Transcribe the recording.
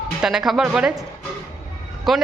તને ખબર પડે છે? કોને?